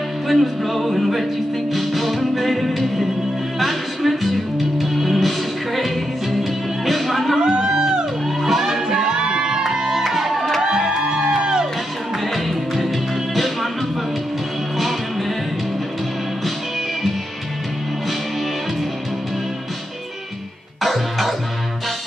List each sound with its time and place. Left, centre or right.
0.3 s music: centre
6.9 s music: centre
7.3 s a sound: right
8.4 s music: centre
8.8 s music: right
9.6 s music: centre
11.0 s music: right
12.3 s music: centre
14.8 s music: centre
20.8 s music: centre